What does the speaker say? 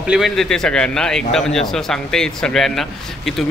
Compliment देते सगळ्यांना एकदा, म्हणजे असं सांगते सगळ्यांना की तुम्ही.